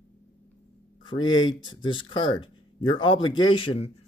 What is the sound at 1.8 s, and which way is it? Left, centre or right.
A man's voice, left.